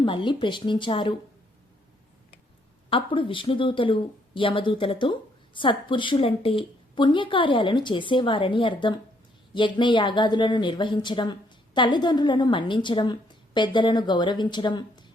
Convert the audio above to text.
మళ్లీ ప్రశ్నించారు. అప్పుడు విష్ణుదూతలు యమదూతలతో, సత్పురుషులంటే పుణ్యకార్యాలను చేసేవారని అర్థం. యజ్ఞయాగాదులను నిర్వహించడం, తల్లిదండ్రులను మన్నించడం, పెద్దలను గౌరవించడం,